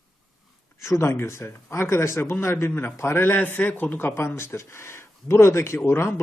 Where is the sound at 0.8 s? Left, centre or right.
Left.